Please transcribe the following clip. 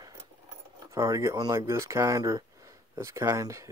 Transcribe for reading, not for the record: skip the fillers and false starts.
If I were to get one like this kind or this kind,